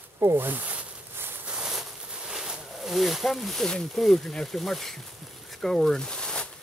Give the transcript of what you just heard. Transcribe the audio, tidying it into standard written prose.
Oh, and we have come to the conclusion after much scouring.